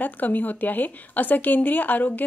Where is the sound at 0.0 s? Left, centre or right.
Left.